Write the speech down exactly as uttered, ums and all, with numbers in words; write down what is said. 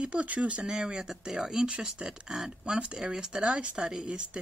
People choose an area that they are interested, and one of the areas that I study is the